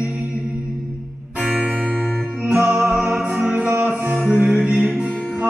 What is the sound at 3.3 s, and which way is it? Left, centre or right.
Music, right.